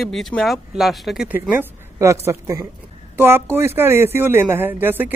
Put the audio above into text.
के बीच में आप प्लास्टर की थिकनेस रख सकते हैं। तो आपको इसका रेशियो लेना है, जैसे कि।